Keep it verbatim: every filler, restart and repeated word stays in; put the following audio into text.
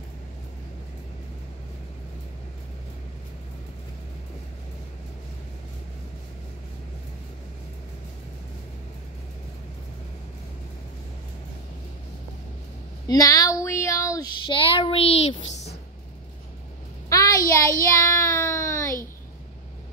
Now we all sheriffs. Ay, ay, ay.